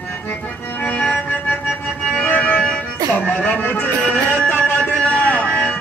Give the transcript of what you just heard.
సమరము చేతబడిన.